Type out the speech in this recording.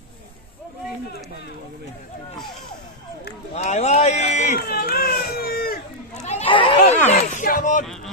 Vai, vai!